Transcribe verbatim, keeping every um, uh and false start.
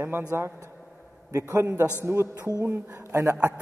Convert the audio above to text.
Sagt, wir können das nur tun, eine